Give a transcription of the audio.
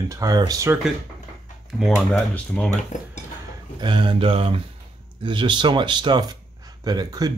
Entire circuit. More on that in just a moment. And there's just so much stuff that it could